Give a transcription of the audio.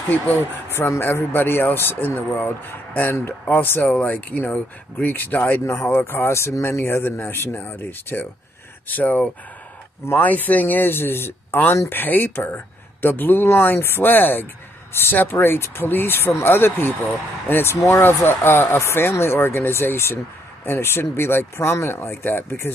People from everybody else in the world. And also, like, you know, Greeks died in the Holocaust and many other nationalities too. So my thing is on paper, the Blueline flag separates police from other people, and it's more of a family organization, and it shouldn't be like prominent like that, because